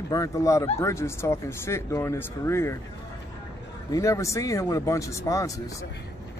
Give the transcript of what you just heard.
Burnt a lot of bridges talking shit during his career. We never seen him with a bunch of sponsors.